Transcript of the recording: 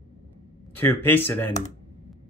To paste it in.